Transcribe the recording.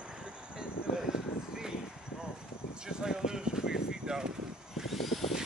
Feet. Oh, it's just like a luge, you put your feet down.